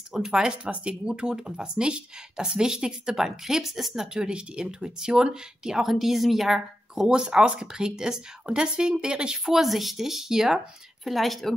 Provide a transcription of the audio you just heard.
Und weißt, was dir gut tut und was nicht. Das Wichtigste beim Krebs ist natürlich die Intuition, die auch in diesem Jahr groß ausgeprägt ist. Und deswegen wäre ich vorsichtig hier, vielleicht